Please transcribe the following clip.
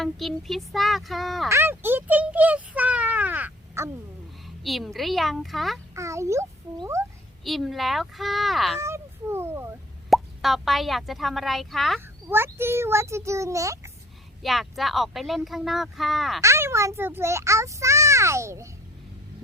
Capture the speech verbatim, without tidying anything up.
กินพิซซ่าค่ะ I'm eating pizza. Um, อิ่มหรือยังคะ Are you full? อิ่มแล้วค่ะ I'm full. ต่อไปอยากจะทำอะไรคะ What do you want to do next? อยากจะออกไปเล่นข้างนอกค่ะ I want to play outside.